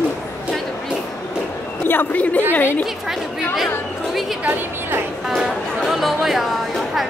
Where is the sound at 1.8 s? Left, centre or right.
Left.